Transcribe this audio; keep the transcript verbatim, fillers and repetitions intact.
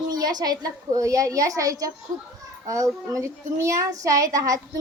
तुम्ही या शाळेतला खू- या या शाळेच्या खूप अ, म्हणजे तुम्ही या शाळेत आहात.